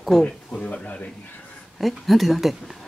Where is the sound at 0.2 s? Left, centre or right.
Centre.